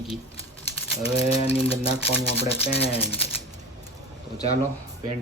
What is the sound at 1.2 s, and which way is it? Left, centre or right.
Speech, centre.